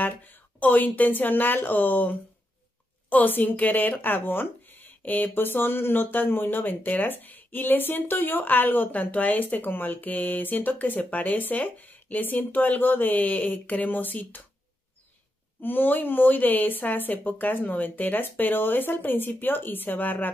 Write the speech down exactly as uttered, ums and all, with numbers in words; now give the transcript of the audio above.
O intencional o, o sin querer Avon, eh, pues son notas muy noventeras y le siento yo algo tanto a este como al que siento que se parece, le siento algo de eh, cremosito. Muy, muy de esas épocas noventeras, pero es al principio y se va rápido.